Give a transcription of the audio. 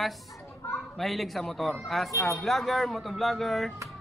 Mahilig sa motor. As a vlogger, motovlogger,